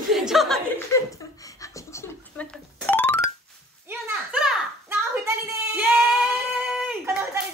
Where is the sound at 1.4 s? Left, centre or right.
Centre.